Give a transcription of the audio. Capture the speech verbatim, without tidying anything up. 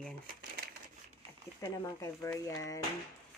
Yan. At ito naman kay Verian.